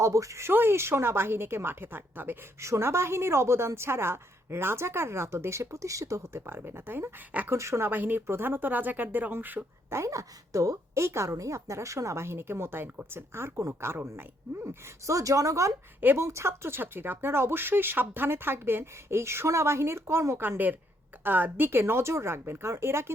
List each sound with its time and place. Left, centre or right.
0.0 s a woman's voice: right
0.5 s a woman's voice: right
2.6 s a woman's voice: right
7.5 s speech: right
9.9 s a woman's voice: right
16.0 s speech: right
16.2 s a woman's voice: right
21.2 s a woman's voice: right